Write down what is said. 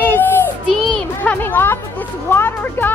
Is steam coming off of this water gun.